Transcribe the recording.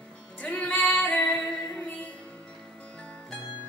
Doesn't matter to me.